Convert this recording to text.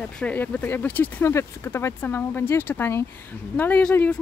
Lepszy, jakby chcieć ten obiad przygotować samemu, będzie jeszcze taniej. No ale jeżeli już